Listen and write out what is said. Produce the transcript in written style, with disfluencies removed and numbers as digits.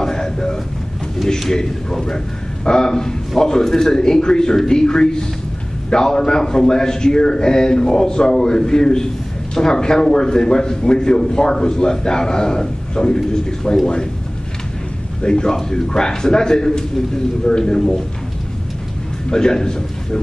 Had initiated the program. Also, is this an increase or a decrease dollar amount from last year? And also, it appears somehow Kenilworth and West Winfield Park was left out. Somebody could just explain why they dropped through the cracks. And that's it. This is a very minimal agenda, so.